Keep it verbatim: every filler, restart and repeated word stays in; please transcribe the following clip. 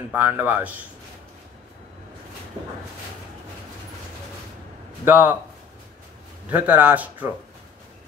Pandavas. The Dhritarashtra.